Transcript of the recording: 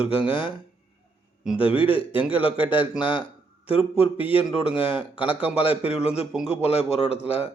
இருக்காங்க. இந்த வீடு எங்கே லொக்கேட் ஆயிருக்குன்னா திருப்பூர் பிஎன் ரோடுங்க. கணக்கம்பாளையம் பிரிவுலேருந்து பொங்குபாளையம் போகிற இடத்துல.